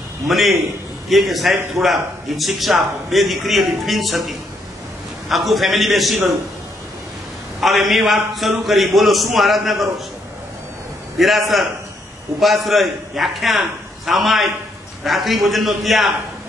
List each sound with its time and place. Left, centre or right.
0.3 s a man's voice: centre
1.5 s speech: right
1.8 s a man's voice: centre
7.6 s a man's voice: centre
11.1 s a man's voice: centre